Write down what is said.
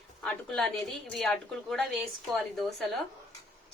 అటుకులు అనేది. ఇవి అటుకులు కూడా వేసుకోవాలి దోశలో.